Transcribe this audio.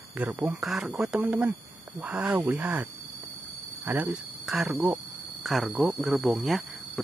Gerbong kargo teman-teman. Wow, lihat. Ada kargo gerbongnya.